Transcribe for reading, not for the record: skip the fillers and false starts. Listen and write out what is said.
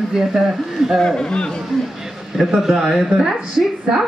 Это да, это... Так шить сам.